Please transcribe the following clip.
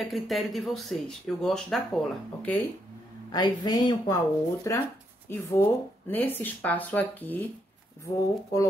A critério de vocês. Eu gosto da cola, ok? Aí venho com a outra e vou nesse espaço aqui, vou colocar.